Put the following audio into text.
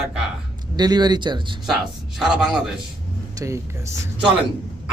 টাকা। Delivery charge? Charge সারা বাংলাদেশ। ঠিক আছে। চলেন।